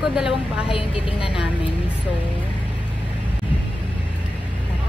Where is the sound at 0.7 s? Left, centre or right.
Centre.